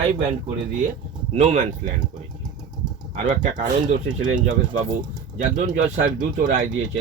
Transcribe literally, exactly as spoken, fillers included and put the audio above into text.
Band করে দিয়ে no man's land করেছে। আরও একটা কারণ দর্শিয়েছিলেন জগেশবাবু, যার জন্য জজ সাহেব দ্রুত রায় দিয়েছেন।